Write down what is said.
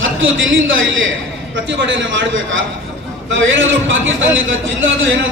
10 ದಿನದಿಂದ ಇಲ್ಲಿ ಪ್ರತಿಭಟನೆ ಮಾಡಬೇಕಾ? ನಾವು ಏನಾದರೂ ಪಾಕಿಸ್ತಾನದಿಂದ ಜಿನ್ನಾದು ಏನಾದ್ರು.